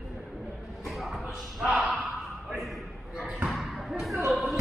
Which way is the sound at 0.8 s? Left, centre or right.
Centre.